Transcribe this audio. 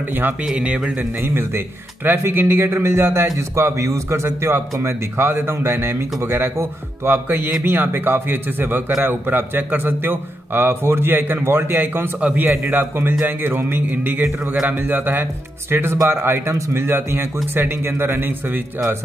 यहाँ पे इनेबल्ड नहीं मिलते। ट्रैफिक इंडिकेटर मिल जाता है जिसको आप यूज कर सकते हो, आपको मैं दिखा देता हूँ डायनेमिक वगैरह को, तो आपका ये भी यहाँ पे काफी अच्छे से वर्क कर रहा है, ऊपर आप चेक कर सकते हो। 4G icon, VoLTE icons अभी एडिड आपको मिल जाएंगे, रोमिंग इंडिकेटर वगैरह मिल जाता है, status bar items मिल जाती हैं, क्विक सेटिंग के अंदर रनिंग स्विच।